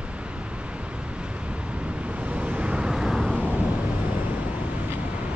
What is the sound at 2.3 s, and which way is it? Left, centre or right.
Vehicle, right.